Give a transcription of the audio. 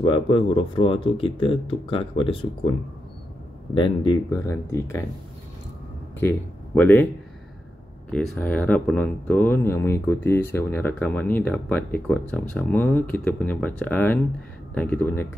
Sebab apa? Huruf ra tu kita tukar kepada sukun dan diberhentikan. Okey, boleh? Okey, saya harap penonton yang mengikuti saya punya rakaman ni dapat ikut sama-sama kita punya bacaan dan kita punya.